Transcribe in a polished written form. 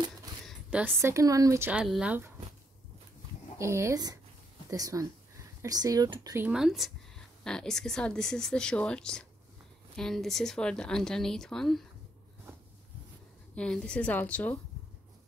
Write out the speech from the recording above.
The second one which I love is this one. It's 0 to 3 months. इसके साथ this is the shorts and this is for the underneath one, and this is also.